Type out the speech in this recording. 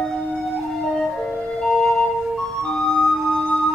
(no speech)